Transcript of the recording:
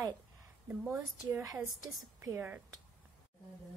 The mouse deer has disappeared.